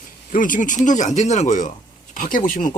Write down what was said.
그러면 지금 충전이 안 된다는 거예요. 밖에 보시면.